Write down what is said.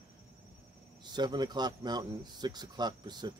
7 o'clock Mountain, 6 o'clock Pacific.